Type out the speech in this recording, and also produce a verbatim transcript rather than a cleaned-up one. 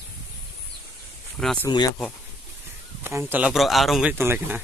Kurang asuk muya ko. Ang tola bro aro mui tonglai kana.